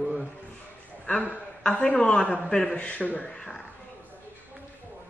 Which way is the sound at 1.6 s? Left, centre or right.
Centre.